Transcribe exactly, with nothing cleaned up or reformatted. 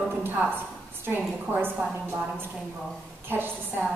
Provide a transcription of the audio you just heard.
Open top string, the corresponding bottom string will catch the sound.